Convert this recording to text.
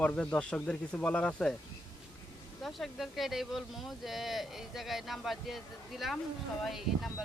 পর্বের দর্শকদের কিছু বলার আছে? দর্শকদেরকে এটাই বলবো যে এই জায়গায় নাম্বার দিয়ে দিলাম, সবাই এই নাম্বার।